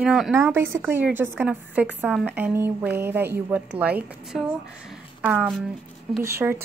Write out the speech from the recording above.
Now basically you're just gonna fix them any way that you would like to. Be sure to